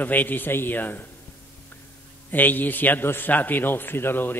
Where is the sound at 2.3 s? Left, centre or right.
Left.